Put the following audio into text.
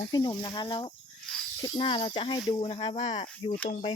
พี่หนุ่มนะคะ แล้ว คลิปหน้าเราจะให้ดูนะคะ ว่าอยู่ตรงใบ